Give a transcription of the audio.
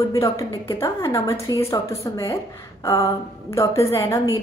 Would be Dr. Nikita, and number 3 is Dr. Sumair. Dr. Zainab